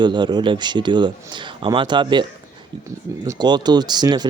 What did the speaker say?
Diyorlar, öyle bir şey diyorlar. Ama tabi Colt ultisini.